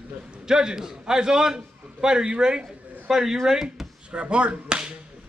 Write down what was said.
Judges, eyes on. Fighter, you ready? Fighter, you ready? Scrap hard.